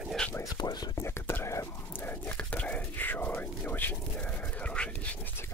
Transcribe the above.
Конечно, используют некоторые еще не очень хорошие личности.